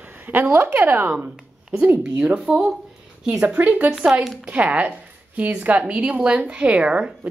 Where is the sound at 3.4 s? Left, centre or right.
Right.